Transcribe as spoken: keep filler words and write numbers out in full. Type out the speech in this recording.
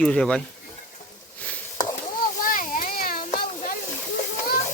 ગયું છે ભાઈ. ઓ ભાઈ, અહીંયા અમારું ચાલુ.